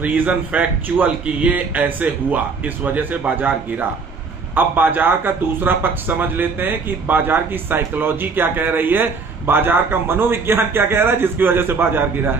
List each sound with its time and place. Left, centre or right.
0.0 s speech: right